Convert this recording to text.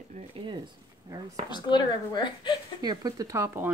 It is very sparkly. There's glitter everywhere. Here, put the top on.